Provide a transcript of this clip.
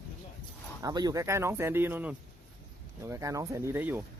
เอาไปอยู่ใกล้ๆน้องแสนดีนู่นๆอยู่ใกล้ๆน้องแสนดีได้อยู่